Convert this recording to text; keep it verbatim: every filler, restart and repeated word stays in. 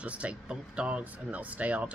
Just take both dogs and they'll stay all